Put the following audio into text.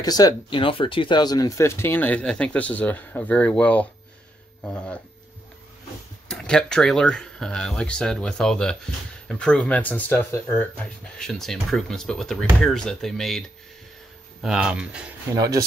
Like I said, you know, for 2015, I think this is a very well kept trailer. Like I said, with all the improvements and stuff that, or I shouldn't say improvements, but with the repairs that they made, you know, it just